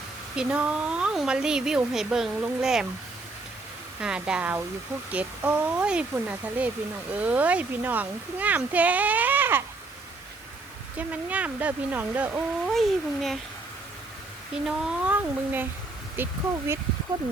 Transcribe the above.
พี่น้องมารีวิวให้เบิ่งโรงแรม ห้าดาวอยู่ภูเก็ต โอ้ย พุ้นน่ะทะเลพี่น้องเอ้ย พี่น้องคืองามแท้ เจ้ามันงามเด้อพี่น้องเด้อ โอ้ย เบิ่งแน่ พี่น้องเบิ่งแน่ ติดโควิดคน